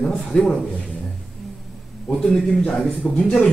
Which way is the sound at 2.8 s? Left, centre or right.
Left.